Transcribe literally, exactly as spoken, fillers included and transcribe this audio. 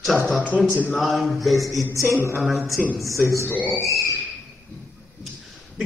Chapter twenty-nine, verse eighteen and nineteen says to us.